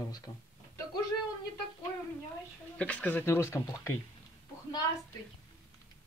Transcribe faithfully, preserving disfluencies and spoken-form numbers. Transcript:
Русском? Так уже он не такой у меня еще. Как сказать на русском пухкий? Пухнастый.